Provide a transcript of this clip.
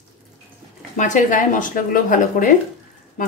মাছের গায়ে মশলাগুলো ভালো করে।